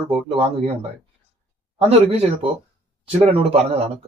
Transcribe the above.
ബോട്ടിൽ വാങ്ങുകയുണ്ടായി. അന്ന് റിവ്യൂ ചെയ്തപ്പോൾ ചിലർ എന്നോട് പറഞ്ഞതാണ്,